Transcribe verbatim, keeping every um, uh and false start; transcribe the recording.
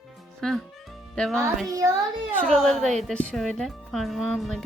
Heh, devam et. Abi yoruyor. Şuraları da yedir şöyle parmağınla.